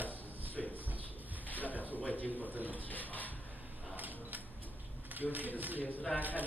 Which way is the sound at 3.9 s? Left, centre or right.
Right.